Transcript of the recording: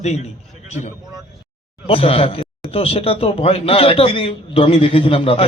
দিইনি ছিল। বসা থাকে তো সেটা তো ভয় না, একদিনই আমি দেখেছিলাম রাতে।